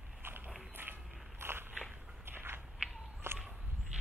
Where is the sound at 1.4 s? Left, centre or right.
Right.